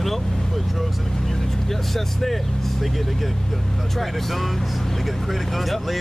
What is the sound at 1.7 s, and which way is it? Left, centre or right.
Speech, centre.